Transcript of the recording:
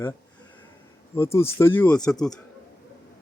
Отут стою, оце тут.